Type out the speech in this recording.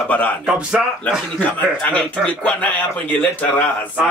Barabarani. Kabisa. Lakini kama tungekuwa naye hapo ingeleta raha sana.